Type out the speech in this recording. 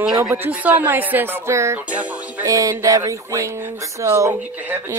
But you saw my sister and everything, so.